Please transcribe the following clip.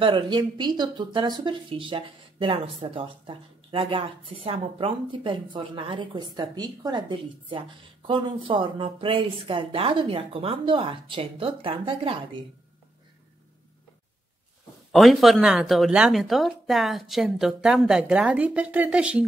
Ovvero riempito tutta la superficie della nostra torta. Ragazzi, siamo pronti per infornare questa piccola delizia con un forno preriscaldato, mi raccomando, a 180 gradi. Ho infornato la mia torta a 180 gradi per 35